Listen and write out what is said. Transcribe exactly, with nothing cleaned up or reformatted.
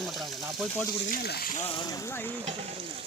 மாட்டாங்க. நான் போய் போட்டு கொடுக்கணும் இல்லை, எல்லாம் ஐடி.